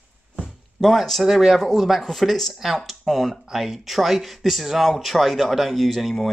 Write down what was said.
Right, so there we have all the mackerel fillets out on a tray. This is an old tray that I don't use anymore.